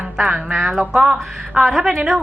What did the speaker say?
ต่างๆนะ แล้วก็ถ้าเป็นในเรื่อง